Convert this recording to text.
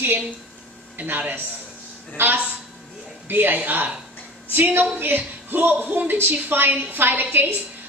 Him, Ynares. Us, BIR. Whom did she file a case?